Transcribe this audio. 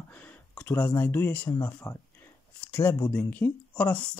która znajduje się na fali. W tle budynki oraz